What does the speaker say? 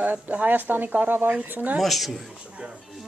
Հայաստանի կառավարությունը։ Մաս չունի։